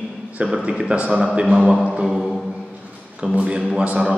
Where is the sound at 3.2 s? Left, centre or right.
Centre.